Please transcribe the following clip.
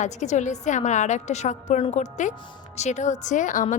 আজকে চলে এসেছে আমার আরও একটা শখ পূরণ করতে, সেটা হচ্ছে আমার।